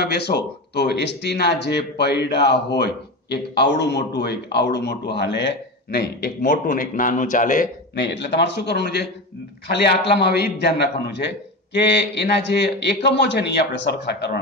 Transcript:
બેસો તો એસટીના જે પૈડા હોય, એક આવડું મોટું હોય, એક આવડું મોટું હાલે નહીં, એક મોટું ને એક નાનું ચાલે નહીં. એટલે તમારે શું કરવાનું છે? ખાલી આટલામાં હવે એ જ ધ્યાન રાખવાનું છે કે એના જે એકમો છે ને એ આપણે સરખા કરવાના.